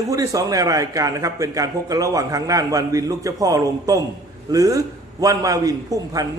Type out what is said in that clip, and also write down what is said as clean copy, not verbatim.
คู่ที่ 2 ในรายการนะครับเป็นการพบกันระหว่างทางด้านวันวินลูกเจ้าพ่อโรงต้ม หรือวันมาวินพุ่มพัน